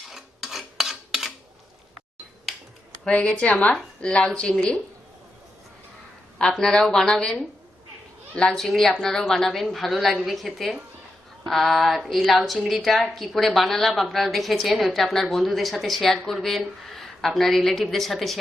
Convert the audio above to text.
হয়ে গেছে আমার লাউ চিংড়ি। আপনারাও বানাবেন লাউ চিংড়ি, আপনারাও বানাবেন, ভালো লাগবে খেতে। আর এই লাউ চিংড়িটা কি করে বানালাম আপনারা দেখেছেন, ওইটা আপনার বন্ধুদের সাথে শেয়ার করবেন, আপনার রিলেটিভদের সাথে।